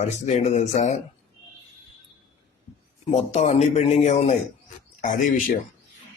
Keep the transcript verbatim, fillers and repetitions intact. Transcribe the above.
పరిస్థితి ఏంటో తెలుసా? మొత్తం అన్ని పెండింగే ఉన్నాయి. అదే విషయం.